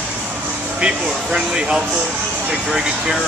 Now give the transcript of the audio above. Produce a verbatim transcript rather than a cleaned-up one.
People are friendly, helpful, take very good care.